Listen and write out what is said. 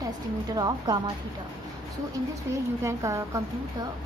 Estimator of gamma theta. So in this way you can compute the